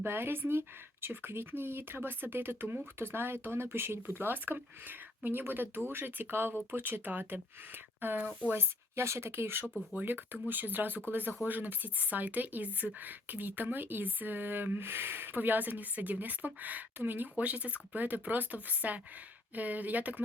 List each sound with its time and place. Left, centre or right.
0.0 s speech: right
8.5 s speech: right
10.0 s speech: right